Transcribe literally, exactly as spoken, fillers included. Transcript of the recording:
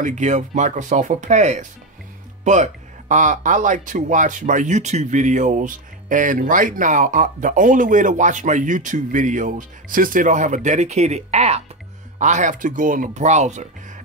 To give Microsoft a pass. But uh, I like to watch my YouTube videos, and right now, uh, the only way to watch my YouTube videos, since they don't have a dedicated app, I have to go in the browser.